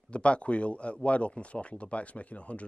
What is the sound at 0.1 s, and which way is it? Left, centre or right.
Speech, left.